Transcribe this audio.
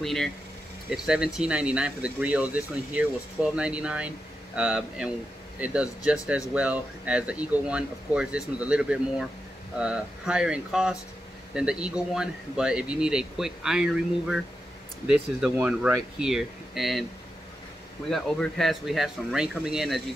Cleaner. It's $17.99 for the Griot's. This one here was $12.99, and it does just as well as the Eagle one. Of course, this one's a little bit more higher in cost than the Eagle one, but if you need a quick iron remover, this is the one right here. And we got overcast. We have some rain coming in, as you